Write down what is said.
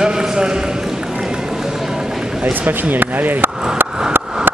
Allez, c'est pas fini, Alina. Allez, allez.